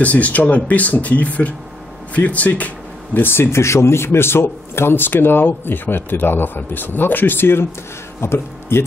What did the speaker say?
Es ist schon ein bisschen tiefer, 40. Und jetzt sind wir schon nicht mehr so ganz genau. Ich werde da noch ein bisschen nachjustieren. Aber jetzt